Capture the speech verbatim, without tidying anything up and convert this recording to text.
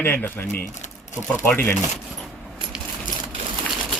అండి అసలు అన్ని సూపర్ క్వాలిటీలు అన్ని.